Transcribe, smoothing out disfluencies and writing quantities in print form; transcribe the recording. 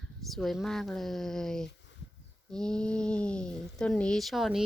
สวยมากเลย นี่ต้นนี้ช่อนี้